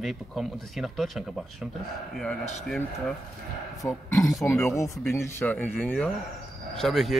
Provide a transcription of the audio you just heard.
Weg bekommen und es hier nach Deutschland gebracht, stimmt das? Ja, das stimmt. Vom Beruf bin ich Ingenieur. Ich habe hier